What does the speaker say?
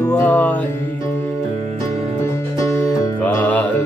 Ai. Ka.